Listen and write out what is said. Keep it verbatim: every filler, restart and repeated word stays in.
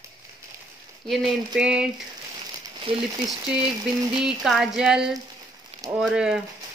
ये nail paint, ये lipstick, बिंदी, काजल और।